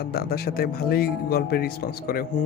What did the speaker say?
দাদার সাথে ভালোই গল্পের রেসপন্স করে, হুঁ।